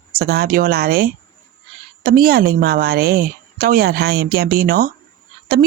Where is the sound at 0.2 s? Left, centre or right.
Right.